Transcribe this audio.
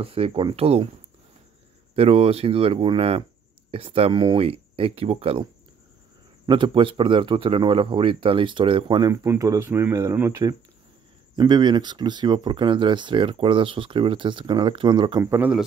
Con todo, pero sin duda alguna está muy equivocado. No te puedes perder tu telenovela favorita, La Historia de Juan, en punto a las 9:30 de la noche, en vivo y en exclusiva por Canal de la Estrella. Recuerda suscribirte a este canal activando la campana de las